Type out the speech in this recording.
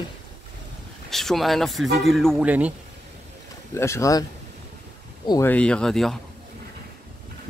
شفتوا معنا في الفيديو الأولاني الأشغال وهي غادية.